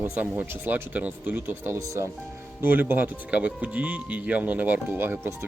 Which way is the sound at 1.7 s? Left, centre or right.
Right.